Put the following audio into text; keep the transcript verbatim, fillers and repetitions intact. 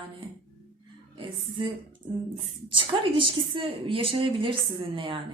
E, sizi çıkar ilişkisi yaşayabilir sizinle yani.